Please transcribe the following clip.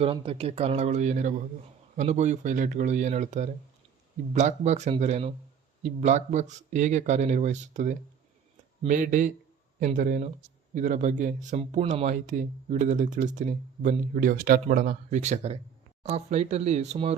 ದುರಂತಕ್ಕೆ ಕಾರಣಗಳು ಏನಿರಬಹುದು? ಅನುಭವಿ ಪೈಲಟ್ಗಳು ಏನು ಹೇಳ್ತಾರೆ? ಈ ಬ್ಲಾಕ್ ಬಾಕ್ಸ್ ಎಂದರೇನು? ಈ ಬ್ಲಾಕ್ ಬಾಕ್ಸ್ ಹೇಗೆ ಕಾರ್ಯನಿರ್ವಹಿಸುತ್ತದೆ? ಮೇ ಡೇ ಎಂದರೇನು? ಇದರ ಬಗ್ಗೆ ಸಂಪೂರ್ಣ ಮಾಹಿತಿ ವಿಡಿಯೋದಲ್ಲಿ ತಿಳಿಸ್ತೀನಿ. ಬನ್ನಿ, ವಿಡಿಯೋ ಸ್ಟಾರ್ಟ್ ಮಾಡೋಣ ವೀಕ್ಷಕರೇ. ಆ ಫ್ಲೈಟಲ್ಲಿ ಸುಮಾರು